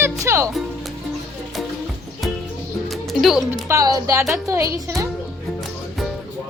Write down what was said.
যাচ্ছ? দাদা তো হয়ে গেছে না?